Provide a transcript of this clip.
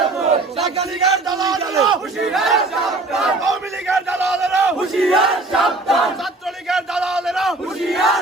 ছাত্রলীগের দালালেরা হুঁশিয়ার সাবধান। আওয়ামী লীগের দালালেরা হুঁশিয়ার সাবধান। ছাত্রলীগের দালালেরা হুঁশিয়ার।